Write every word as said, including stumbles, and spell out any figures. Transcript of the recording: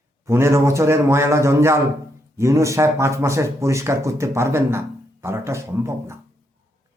পনেরো বছরের ময়লা জঞ্জাল ইউনূস সাহেব পাঁচ মাসে পরিষ্কার করতে পারবেন না, পারাটা সম্ভব না।